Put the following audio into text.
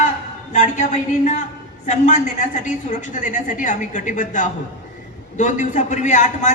लाडक्या बहिणींना सन्मान देण्यासाठी, सुरक्षितता देण्यासाठी आम्ही कटिबद्ध आहोत. 2 दिवसापूर्वी 8 मार्च.